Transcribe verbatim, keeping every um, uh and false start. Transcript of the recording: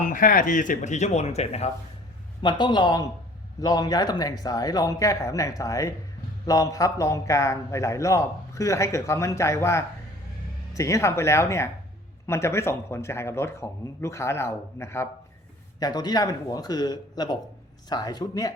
ห้าทีสิบนาทีชั่วโมงหนึ่งเสร็จนะครับ มันต้องลองลองย้ายตำแหน่งสาย ลองแก้ไขตำแหน่งสาย ลองพับลองกางหลาย ๆ รอบ เพื่อให้เกิดความมั่นใจว่า สิ่งที่ทำไปแล้วเนี่ย มันจะไม่ส่งผลเสียหายกับรถของลูกค้าเรานะครับ อย่างตรงที่น่าเป็นห่วงก็คือระบบสายชุดเนี้ย